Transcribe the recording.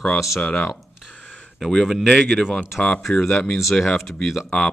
Cross that out. Now we have a negative on top here. That means they have to be the